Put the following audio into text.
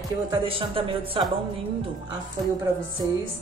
Aqui eu vou estar deixando também outro sabão lindo a frio pra vocês.